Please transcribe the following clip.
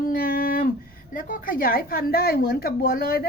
งามๆแล้วก็ขยายพันธุ์ได้เหมือนกับบัวเลยนะ